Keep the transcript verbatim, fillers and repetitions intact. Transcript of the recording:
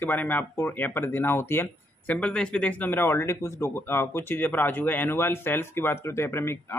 के बारे में आपको यहाँ पर देना होती है। सिंपल तो इस पर देख सकते हो मेरा ऑलरेडी कुछ आ, कुछ चीज़ें पर आ चुका है। एनुअल सेल्स की बात करें तो यहाँ पर मैं।